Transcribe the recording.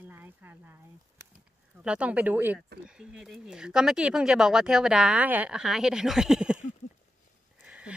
หลายค่ะหลาย เราต้องไปดูอีก สิ่งศักดิ์สิทธิ์ที่ให้ได้เห็น ก็เมื่อกี้เพิ่งจะบอกว่าเทวดาหาเห็ดให้หน่อย